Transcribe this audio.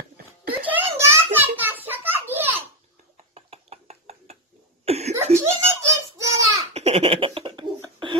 Dökerim gerçekten, şaka değil. Dökeyim mi cipslere?